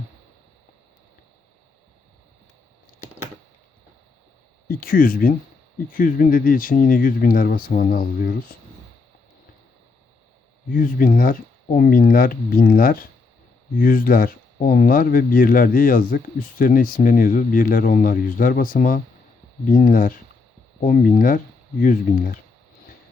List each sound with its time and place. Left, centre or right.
4.7 s speech: left
10.7 s speech: left